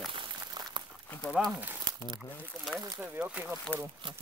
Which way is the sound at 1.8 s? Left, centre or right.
Right.